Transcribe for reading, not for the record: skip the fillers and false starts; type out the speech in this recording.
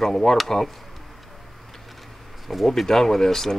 On the water pump, and we'll be done with this. Then